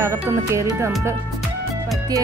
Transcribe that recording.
അകത്തൊന്ന് കയറിയിട്ട് നമുക്ക് പറ്റിയ.